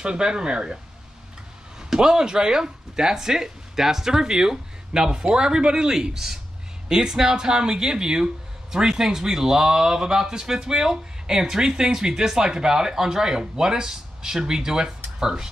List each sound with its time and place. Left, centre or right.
0.0 s speech: centre
1.8 s speech: centre